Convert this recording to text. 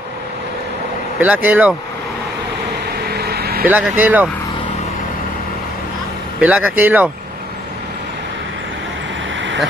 Pila kilo? Pila ka kilo? Pila ka kilo?